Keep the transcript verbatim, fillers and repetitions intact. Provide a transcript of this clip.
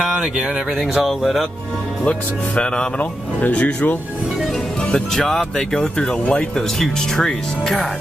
Town again, everything's all lit up. Looks phenomenal, as usual. The job they go through to light those huge trees. God.